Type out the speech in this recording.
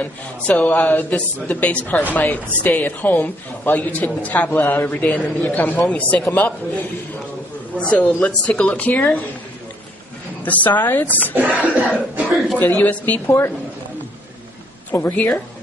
So the base part might stay at home while you take the tablet out every day, and then when you come home, you sync them up. So let's take a look here. The sides, got a USB port over here.